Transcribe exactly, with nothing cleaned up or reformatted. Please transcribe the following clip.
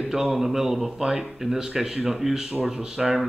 A duel in the middle of a fight. In this case, you don't use swords with sirens.